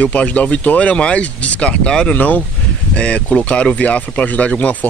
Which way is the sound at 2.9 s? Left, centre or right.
Left.